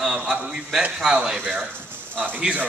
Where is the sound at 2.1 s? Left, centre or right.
Right.